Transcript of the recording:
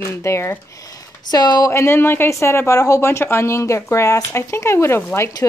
There. So, and then like I said, I bought a whole bunch of onion grass. I think I would have liked to